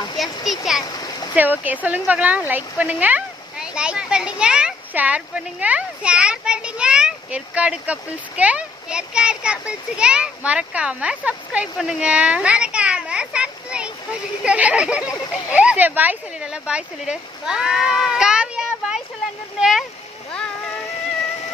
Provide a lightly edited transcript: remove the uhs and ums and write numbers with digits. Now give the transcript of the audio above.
Yes teacher. சரி, okay, சொல்லுங்க பார்க்கலாம். லைக் பண்ணுங்க, லைக் பண்ணுங்க, ஷேர் பண்ணுங்க, ஷேர் பண்ணுங்க. ஏற்காடு கப்பிள்ஸ்க்கு ஏற்காடு கப்பிள்ஸ்க்கு மறக்காம சப்ஸ்கிரைப் பண்ணுங்க. மறக்காம சப்ஸ்கிரைப் பண்ணுங்க. சரி, பாய் சொல்லிடல, பாய் சொல்லிடு. காவியா பாய் சொல்ல அங்கிருந்து. பாய்.